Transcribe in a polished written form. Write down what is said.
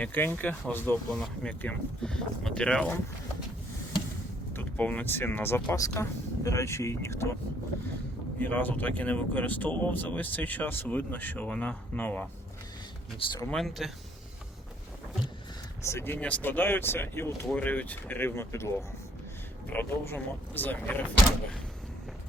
М'якеньке, оздоблено м'яким матеріалом. Тут повноцінна запаска. До речі, її ніхто ні разу так і не використовував за весь цей час. Видно, що вона нова. Інструменти. Сидіння складаються і утворюють рівну підлогу. Продовжимо заміри фарби.